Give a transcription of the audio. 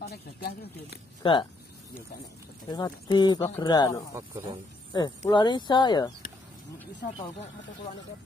Gak. Ya gak nek. Wis mati pageran. Pageran. Kulane iso ya. Iso to kok metu kulane.